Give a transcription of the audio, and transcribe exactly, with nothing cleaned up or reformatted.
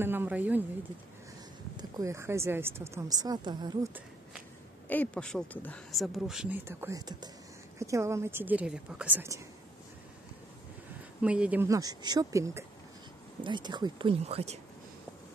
Нам районе, видите, такое хозяйство. Там сад, огород. Эй, пошел туда, заброшенный такой этот. Хотела вам эти деревья показать. Мы едем в наш шопинг. Дайте хоть понюхать.